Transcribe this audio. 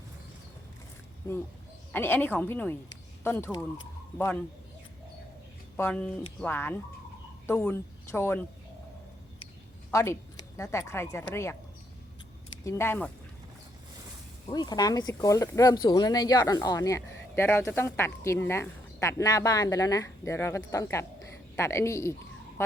นี่ อันนี้ของพี่หนุ่ย ต้นทูน บอล บอลหวาน ตูน โชน ออดิบ แล้วแต่ใครจะเรียก กินได้หมด อุ้ยคะน้าเม็กซิโกเริ่มสูงแล้วนะยอดอ่อนๆเนี่ย เดี๋ยวเราจะต้องตัดกินแล้ว ตัดหน้าบ้านไปแล้วนะ เดี๋ยวเราก็จะต้องตัดไอ้นี่อีก